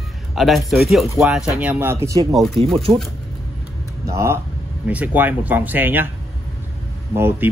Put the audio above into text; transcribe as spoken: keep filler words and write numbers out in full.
Ở đây giới thiệu qua cho anh em cái chiếc màu tím một chút. Đó, mình sẽ quay một vòng xe nhá. Màu tím.